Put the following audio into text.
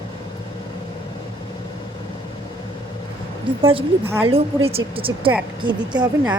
দুপাশগুলি ভালো করে চেপটে চেপটে আটকিয়ে দিতে হবে, না।